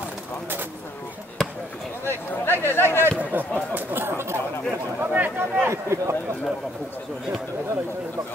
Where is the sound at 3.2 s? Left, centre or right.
Right.